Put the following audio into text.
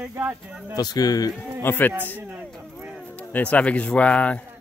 Paske, anfèt, se avèk jwa.